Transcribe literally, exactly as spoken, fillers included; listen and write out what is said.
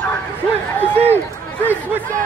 Switch, C, C, switch.